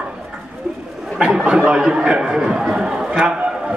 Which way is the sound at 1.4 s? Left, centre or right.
Centre.